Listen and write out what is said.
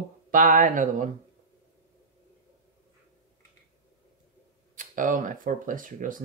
Buy another one. Oh, my Fourplacer goes